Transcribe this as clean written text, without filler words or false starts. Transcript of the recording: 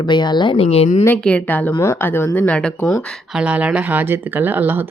கிருபையால் நீங்கள் என்ன கேட்டாலுமோ அது வந்து நடக்கும். ஹலாலான ஹாஜத்துக்களை அல்லாஹ்.